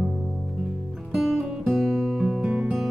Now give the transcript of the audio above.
(no speech)